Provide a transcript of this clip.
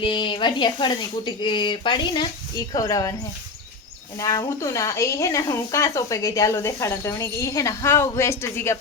એટલે વાઢિયા ખડની કુટી પાડીને એ ખવડાવવાનું હે. અને આ હું તું ના એ હે ને, હું કાં સોંપે ગઈ હતી, હાલો દેખાડા તમને. એ હે ને હાવ વેસ્ટ જગ્યા.